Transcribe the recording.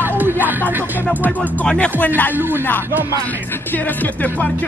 Uña, tanto que me vuelvo el conejo en la luna. No mames, ¿quieres que te parche?